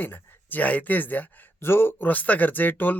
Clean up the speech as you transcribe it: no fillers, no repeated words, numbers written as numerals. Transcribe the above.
ना, जे आहे तेच द्या. जो रस्ता खर्च आहे, टोल.